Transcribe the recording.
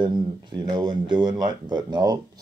And, you know, and doing like, but no.